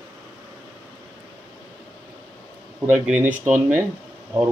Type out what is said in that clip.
पूरा green stone में और।